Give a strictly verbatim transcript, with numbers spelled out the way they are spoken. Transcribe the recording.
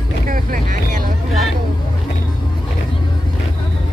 Nang angel mlaku.